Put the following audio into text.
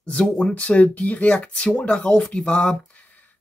So, und die Reaktion darauf, die war